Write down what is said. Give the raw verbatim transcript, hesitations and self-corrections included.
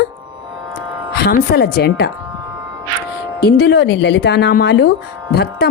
హంసల జంట. ఇందులోని లలితానామాలు భక్త.